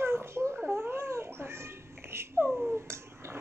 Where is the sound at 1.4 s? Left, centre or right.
Right.